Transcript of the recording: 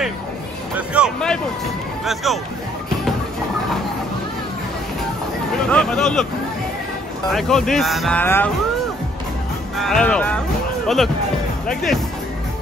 Let's go. In my books. Let's go. Okay, but don't look. I call this. I don't know. But look, like this.